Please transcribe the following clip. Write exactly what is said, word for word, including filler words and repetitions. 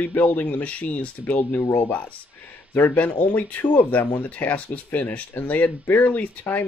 Rebuilding the machines to build new robots. There had been only two of them when the task was finished, and they had barely time.